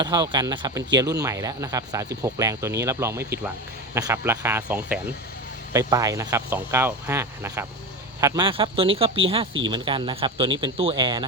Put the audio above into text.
เท่ากันนะครับ เป็นเกียร์รุ่นใหม่แล้วนะครับ36 แรงตัวนี้รับรองไม่ผิดหวังนะครับ ราคา 200,000 ไปลายๆนะครับ295นะครับ ถัดมาครับตัวนี้ก็ปี 54 เหมือนกันนะครับ ตัวนี้เป็นตู้แอร์นะ